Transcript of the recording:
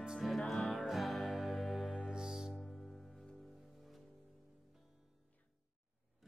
It's in our eyes.